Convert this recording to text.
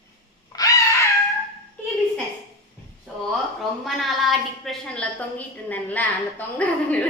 Tea business. So ரொம்ப நாளாக டிப்ரெஷனில் தொங்கிட்டு இருந்தேன்ல, அந்த தொங்குறத.